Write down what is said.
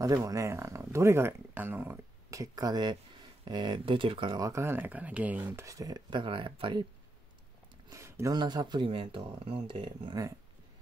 まあでもね、どれが、結果で、出てるかがわからないからね、原因として。だからやっぱり、いろんなサプリメントを飲んでもね、